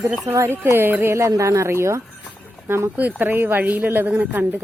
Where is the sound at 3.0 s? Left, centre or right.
Right.